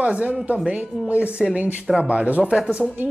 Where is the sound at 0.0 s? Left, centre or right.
Right.